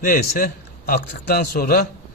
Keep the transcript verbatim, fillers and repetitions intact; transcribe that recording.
Neyse, aktıktan sonra.